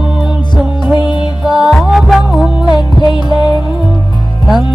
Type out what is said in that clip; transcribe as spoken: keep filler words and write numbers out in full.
Chung hui va bang hung leng thei leng nang.